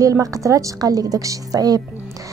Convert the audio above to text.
ما قدرتش، قال لك داكشي صعيب.